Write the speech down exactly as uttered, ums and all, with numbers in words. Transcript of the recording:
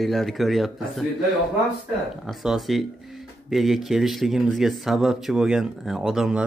Ko'ryapmiz. Svetlar yoqmabsizlar. Asosiy bu yerga kelishligimizga sababchi bo'lgan e, odamlar.